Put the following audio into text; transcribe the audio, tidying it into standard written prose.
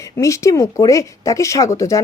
মিষ্টি মুখ করে তাকে স্বাগত জানান।